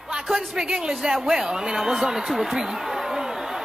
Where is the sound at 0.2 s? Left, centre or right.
Centre.